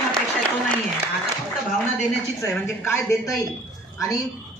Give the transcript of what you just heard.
अपेक्षा तो नाही आहे. आता फक्त भावना देण्याचीच आहे, म्हणजे काय देता येईल आणि.